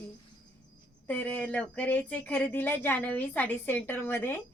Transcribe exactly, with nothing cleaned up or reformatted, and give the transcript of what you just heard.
तर लवकर यायचे खरेदीला जान्हवी साडी सेंटरमध्ये.